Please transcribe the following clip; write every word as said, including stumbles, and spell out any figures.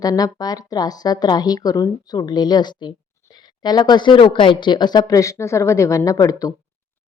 पार त्रासात्राही करून सोडलेले असते. त्याला कसे रोखायचे असा प्रश्न सर्व देवांना पडतो.